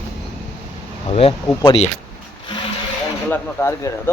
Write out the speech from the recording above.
હવે ઉપડીએ. 3 કલાકનો ટાર્ગેટ હતો.